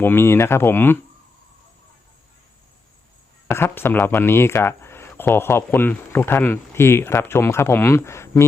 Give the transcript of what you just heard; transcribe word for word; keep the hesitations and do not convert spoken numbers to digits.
บ่มีนะครับผม นะครับสำหรับวันนี้ก็ขอขอบคุณทุกท่านที่รับชมครับผมมี